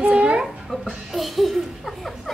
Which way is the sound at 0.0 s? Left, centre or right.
Centre.